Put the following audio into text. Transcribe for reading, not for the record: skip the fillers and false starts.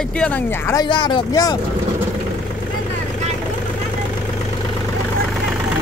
Kia là nhả đây ra được nhá.